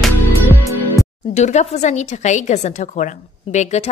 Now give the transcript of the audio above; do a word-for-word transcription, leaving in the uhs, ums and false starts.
दुर्गा फुजानि थाखाय गोजोनथाव खौरां। बे गोथार।